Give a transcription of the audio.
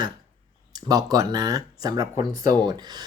บอกก่อนนะสำหรับคนโสด